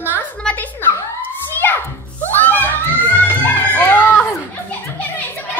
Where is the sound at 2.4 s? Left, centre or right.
Left.